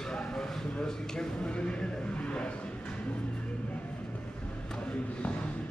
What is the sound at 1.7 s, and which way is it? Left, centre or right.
Vehicle, left.